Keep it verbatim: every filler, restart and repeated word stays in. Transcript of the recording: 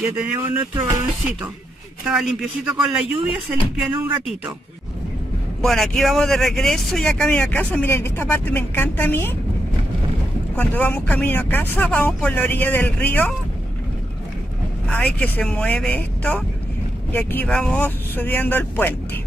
Ya tenemos nuestro baloncito. Estaba limpiecito con la lluvia, se limpió en un ratito. Bueno, aquí vamos de regreso ya camino a casa. Miren, esta parte me encanta a mí. Cuando vamos camino a casa, vamos por la orilla del río. Ay, que se mueve esto. Y aquí vamos subiendo el puente.